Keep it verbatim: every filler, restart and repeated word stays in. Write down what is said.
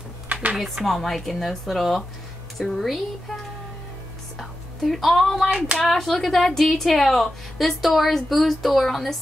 You get Small Mike in those little three packs. Oh, they're, oh my gosh, look at that detail. This door is Boo's door on this